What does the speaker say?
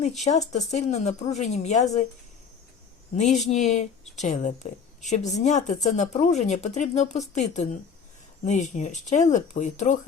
Часто сильно напружені м'язи нижньої щелепи. Щоб зняти це напруження, потрібно опустити нижню щелепу і трохи.